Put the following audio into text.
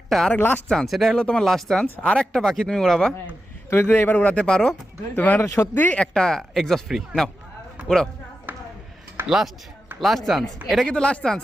আর last chance, এটা হলো তোমার লাস্ট চান্স। আর একটা পাখি তুমি উড়াবা, তুমি যদি এবার উড়াতে পারো তোমার সত্যি একটা এক্সস্ট ফ্রি। নাও উড়াও, লাস্ট চান্স, এটা কিন্তু লাস্ট চান্স।